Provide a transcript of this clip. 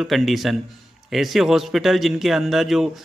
condition, ऐसे hospital जिनके अंदर जो